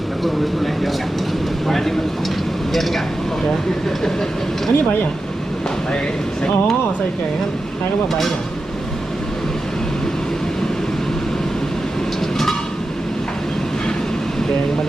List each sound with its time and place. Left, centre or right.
0.3 s speech: centre
3.8 s speech: centre